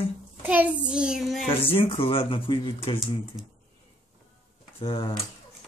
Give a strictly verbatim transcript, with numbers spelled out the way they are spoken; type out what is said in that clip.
Корзина. Корзинку? Ладно, пусть будет корзинка. Так.